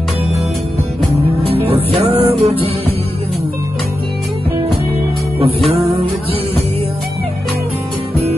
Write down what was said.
Reviens me dire, reviens me dire.